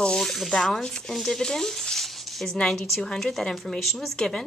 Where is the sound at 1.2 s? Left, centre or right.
Centre.